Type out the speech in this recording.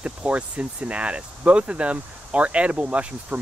Laetiporus cincinnatus. Both of them are edible mushrooms for